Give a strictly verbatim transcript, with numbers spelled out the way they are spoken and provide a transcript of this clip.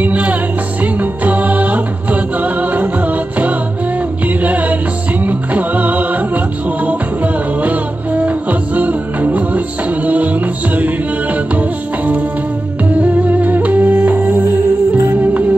İnersin tahtadan ata, girersin kara toprağa. Hazır mısın söyle dostum?